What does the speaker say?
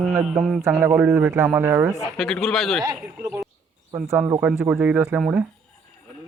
एकदम चांगल्या क्वालिटीचे भेटले आम्हाला यावेळेस. हे किटकुल पाहिजे रे. 55 लोकांची कोजागिरी असल्यामुळे.